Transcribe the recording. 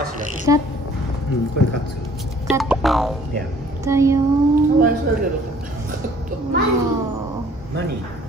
Cut. うん、これカツ。 Cut Yeah. Tayo. かわいそうやけど。 Wow. 何？